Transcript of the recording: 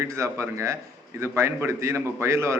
வீட்டு சாப்பாருங்க. இதை பயன்படுத்தி நம்ம பயிரில் வர.